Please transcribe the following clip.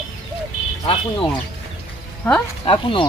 આ કોનો? હા. આ કોનો?